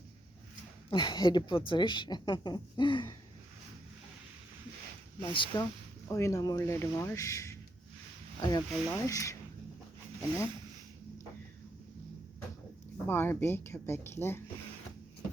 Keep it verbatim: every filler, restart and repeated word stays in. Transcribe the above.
Harry Potter. Başka oyun hamurları var. Arabalar. Yine Barbie köpekli.